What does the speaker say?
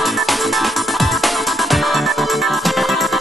(no speech)